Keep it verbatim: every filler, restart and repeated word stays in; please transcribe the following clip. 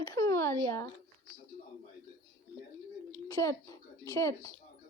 Mı var ya? Satın almaydı. Yerli ve milli Çöp, çöp.